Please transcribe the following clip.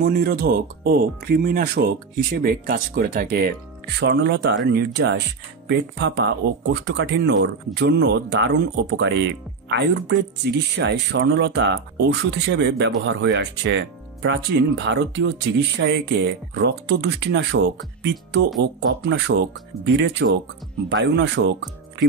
নিরোধক ও কৃমিনাশক হিসেবে কাজ করে থাকে। স্বর্ণলতার নির্যাস পেট ফাঁপা ও কোষ্ঠকাঠিন্যর জন্য দারুণ উপকারী। আয়ুর্বেদ চিকিৎসায় স্বর্ণলতা ঔষধ হিসেবে ব্যবহার হয়ে আসছে। প্রাচীন ভারতীয় চিকিৎসায় একে রক্তদুষ্টিনাশক, পিত্ত ও কফনাশক, বিরেচক, বায়ুনাশক,